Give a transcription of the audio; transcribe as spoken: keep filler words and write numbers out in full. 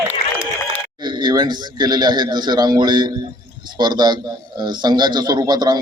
Events केलेले आहेत, जसे रांगोळी स्पर्धा, अ, संघाच्या स्वरूपात रांगोळी.